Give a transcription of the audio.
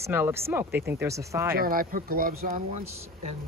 Smell of smoke. They think there's a fire. John, I put gloves on once and